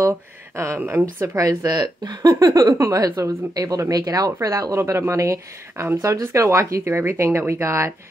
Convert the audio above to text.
I'm surprised that my husband was able to make it out for that little bit of money. So I'm just going to walk you through everything that we got.